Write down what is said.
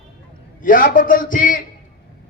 याबद्दलची.